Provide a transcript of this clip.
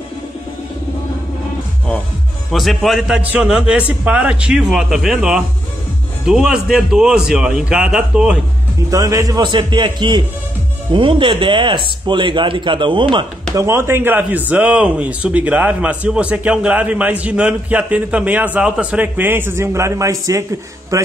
Ó, você pode estar adicionando esse par ativo, ó, tá vendo, ó? Duas D12, ó, em cada torre. Então, em vez de você ter aqui um D10 polegada em cada uma, então quando tem gravizão em subgrave, macio, você quer um grave mais dinâmico que atende também às altas frequências e um grave mais seco para